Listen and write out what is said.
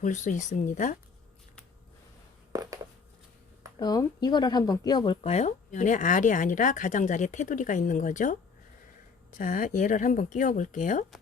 볼 수 있습니다. 그럼 이거를 한번 끼워 볼까요? 면에 알이 아니라 가장자리에 테두리가 있는 거죠. 자, 얘를 한번 끼워 볼게요.